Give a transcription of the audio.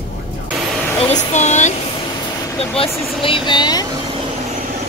It was fun. The bus is leaving.